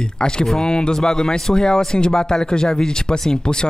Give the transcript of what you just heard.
Acho que foi um dos bagulho mais surreal, assim, de batalha que eu já vi, de, tipo assim, impulsionar.